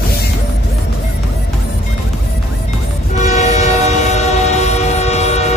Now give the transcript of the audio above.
(no speech)